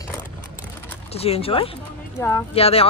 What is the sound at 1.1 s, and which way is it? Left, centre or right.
Speech, centre.